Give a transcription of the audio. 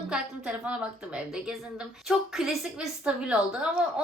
Kalktım, telefona baktım, evde gezindim. Çok klasik ve stabil oldu ama.